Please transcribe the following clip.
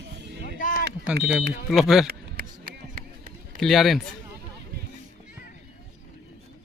ওখান থেকে বিপ্লবের ক্লিয়ারেন্স।